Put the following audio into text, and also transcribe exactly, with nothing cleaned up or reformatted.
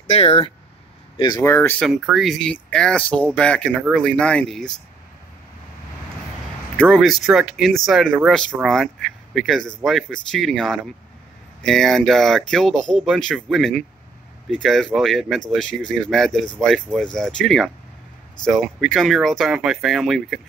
There is where some crazy asshole back in the early nineties drove his truck inside of the restaurant because his wife was cheating on him and uh, killed a whole bunch of women because, well, he had mental issues and he was mad that his wife was uh, cheating on him. So we come here all the time with my family. We couldn't